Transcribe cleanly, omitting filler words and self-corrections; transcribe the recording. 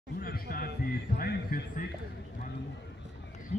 Nun am Start die 43, Malu.